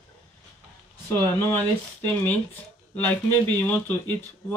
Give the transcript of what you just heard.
So I normally steam it. Like maybe you want to eat.